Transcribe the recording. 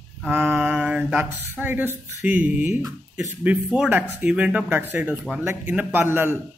And Darksiders 3 is before event of Darksiders 1, like in a parallel.